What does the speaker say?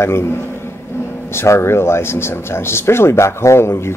I mean, it's hard realizing sometimes, especially back home when you